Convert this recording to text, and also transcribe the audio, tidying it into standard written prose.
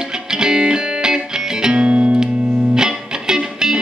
(no speech)